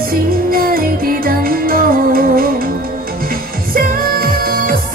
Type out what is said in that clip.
心爱的灯笼。